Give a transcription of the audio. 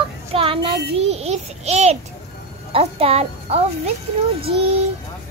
Kanha ji is 8 avatar of Vishnu ji.